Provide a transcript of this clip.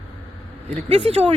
Biz hiç